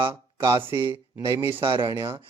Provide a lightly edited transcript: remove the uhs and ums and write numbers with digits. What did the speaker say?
Kashi, Naimisharanya.